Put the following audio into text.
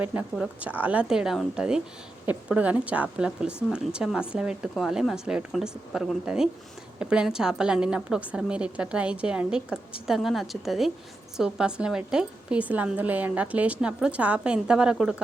పెట్టిన కూరకు చాలా తేడా ఉంటుంది. ఎప్పుడు కానీ చేపల పులుసు మంచిగా మసలు పెట్టుకోవాలి. మసలు పెట్టుకుంటే సూపర్గా ఉంటుంది. ఎప్పుడైనా చేపలు వండినప్పుడు ఒకసారి మీరు ఇట్లా ట్రై చేయండి, ఖచ్చితంగా నచ్చుతుంది. సూప్ మసలు పెట్టి పీసులు అందులో వేయండి. అట్లా వేసినప్పుడు చేప ఎంతవరకు ఉడకాలి.